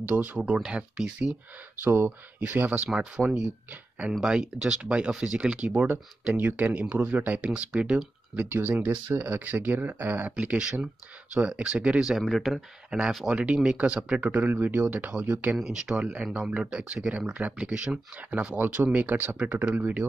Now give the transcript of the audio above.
Those who don't have PC. So if you have a smartphone, you and buy a physical keyboard, then you can improve your typing speed with using this Exagear application. So Exagear is an emulator, and I have already make a separate tutorial video that how you can install and download Exagear emulator application, and I've also make a separate tutorial video.